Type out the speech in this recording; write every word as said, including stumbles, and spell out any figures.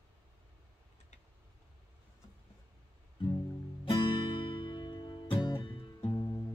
(no speech)